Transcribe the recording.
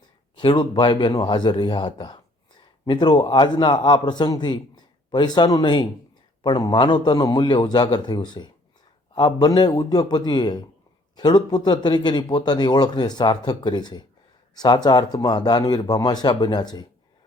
ખેડૂત ભાઈ બહેનો હાજર રહ્યા હતા. મિત્રો, આજના આ પ્રસંગથી પૈસાનું નહીં પણ માનવતાનું મૂલ્ય ઉજાગર થયું છે. આ બંને ઉદ્યોગપતિઓએ ખેડૂત પુત્ર તરીકેની પોતાની ઓળખને સાર્થક કરી છે. સાચા અર્થમાં દાનવીર ભામાશા બન્યા છે.